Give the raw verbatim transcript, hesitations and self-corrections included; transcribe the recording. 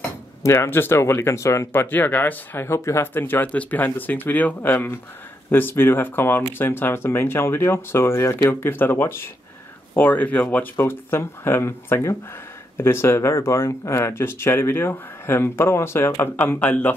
Yeah, I'm just overly concerned. But yeah, guys, I hope you have enjoyed this behind the scenes video. Um, this video have come out at the same time as the main channel video, so uh, yeah, give, give that a watch. Or if you have watched both of them, um, thank you. It is a very boring, uh, just chatty video. Um, but I wanna say I, I, I love.